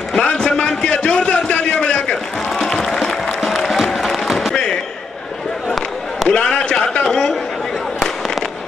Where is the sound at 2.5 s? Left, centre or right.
Centre.